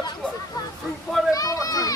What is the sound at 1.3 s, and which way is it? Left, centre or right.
Children playing, left.